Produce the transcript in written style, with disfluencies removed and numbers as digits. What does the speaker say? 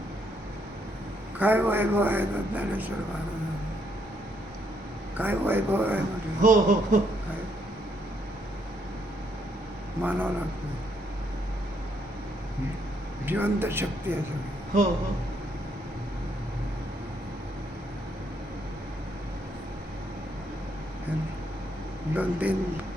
काय वैभव आहे तो ज्ञानेश्वर महाराज, काय वैभव आहे म्हटलं. हो हो हो. काय मानावं लागतं, जिवंत शक्ती आहे सगळी. हो हो. दोन तीन.